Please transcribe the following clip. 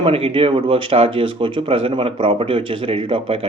మనకి interior wood work start చేసుకోవచ్చు. Present మనకు ప్రాపర్టీ వచ్చేసి ready to occupy.